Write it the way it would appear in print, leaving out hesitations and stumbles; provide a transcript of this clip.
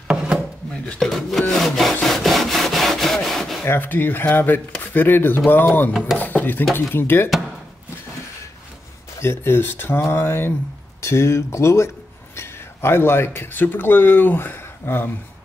Let me just do a little more sanding. All right. After you have it fitted as well and you think you can get, it is time to glue it. I like super glue.